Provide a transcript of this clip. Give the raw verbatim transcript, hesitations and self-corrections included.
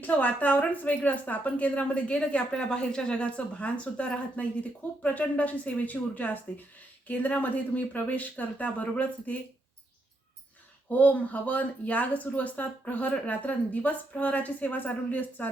तिथलं वातावरणच वेगळं असतं. आपण केंद्रामध्ये गेलं की आपल्याला बाहेरच्या जगाचं भानसुद्धा राहत नाही. तिथे खूप प्रचंड अशी सेवेची ऊर्जा असते. केंद्रामध्ये तुम्ही प्रवेश करता बरोबरच तिथे होम, हवन, याग सुरू असतात. प्रहर, रात्रंदिवस प्रहराची सेवा चालवली.